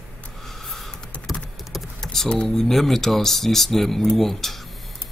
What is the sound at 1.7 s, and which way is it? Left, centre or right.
Speech, centre.